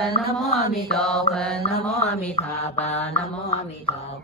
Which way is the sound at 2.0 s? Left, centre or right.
Centre.